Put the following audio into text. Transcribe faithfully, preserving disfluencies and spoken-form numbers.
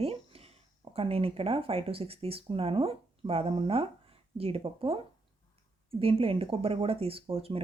ఒక నేను ఇక్కడ five to six తీసుకున్నాను బాదమున్న జీడిపప్పు. దీంట్లో ఎండు కొబ్బరి కూడా తీసుకోవచ్చు మీరు.